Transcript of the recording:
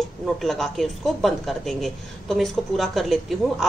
Note लगा के उसको बंद कर देंगे। तो मैं इसको पूरा कर लेती हूँ।